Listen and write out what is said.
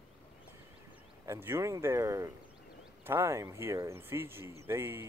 And during their time here in Fiji, they